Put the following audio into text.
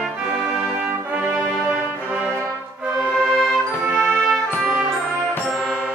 (no speech)